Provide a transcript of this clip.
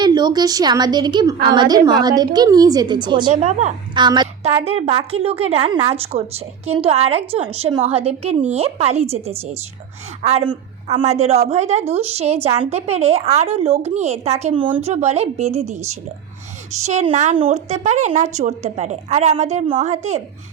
লোক এসে আমাদেরকে আমাদের মহাদেবকে নিয়ে যেতে চেয়েছে। ভোলে বাবা। আমার তাদের বাকি লোকেরা নাচ করছে, কিন্তু আরেকজন সে মহাদেবকে নিয়ে পালিয়ে যেতে চেয়েছিল। আর আমাদের অভয় দাদু সে জানতে পেরে আরও লোক নিয়ে তাকে মন্ত্র বলে বেঁধে দিয়েছিল। সে না নড়তে পারে না চড়তে পারে। আর আমাদের মহাদেব।